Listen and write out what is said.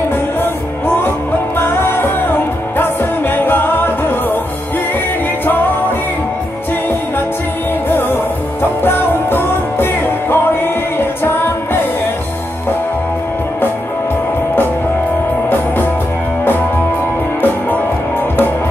웃픈 마음 가슴에 가득 이리저리 지나치는 정다운 눈길 거리에 장애.